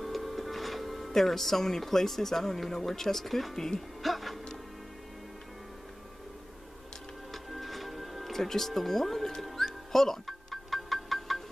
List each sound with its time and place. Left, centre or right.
0.0 s speech: centre
3.5 s speech: centre
4.0 s music: centre
7.4 s music: centre